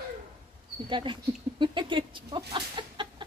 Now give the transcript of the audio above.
Quechuan.